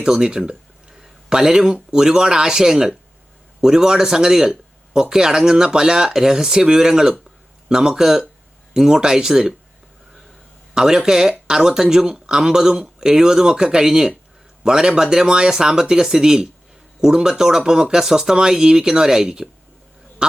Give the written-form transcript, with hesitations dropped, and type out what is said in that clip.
തോന്നിയിട്ടുണ്ട്. പലരും ഒരുപാട് ആശയങ്ങൾ, ഒരുപാട് സംഗതികൾ ഒക്കെ അടങ്ങുന്ന പല രഹസ്യ വിവരങ്ങളും നമുക്ക് ഇങ്ങോട്ട് അയച്ചു തരും. അവരൊക്കെ 65ഉം 50ഉം 70ഉം ഒക്കെ കഴിഞ്ഞ് വളരെ ഭദ്രമായ സാമ്പത്തിക സ്ഥിതിയിൽ കുടുംബത്തോടൊപ്പമൊക്കെ സ്വസ്ഥമായി ജീവിക്കുന്നവരായിരിക്കും.